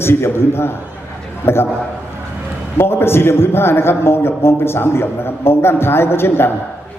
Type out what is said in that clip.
สี่เหลี่ยมพื้นผ้า นะครับ มองให้เป็นสี่เหลี่ยมพื้นผ้านะครับ มองอย่ามองเป็นสามเหลี่ยมนะครับ มองด้านท้ายก็เช่นกัน